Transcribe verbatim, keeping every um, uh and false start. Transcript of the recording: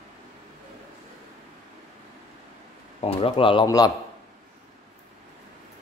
Còn rất là long lanh.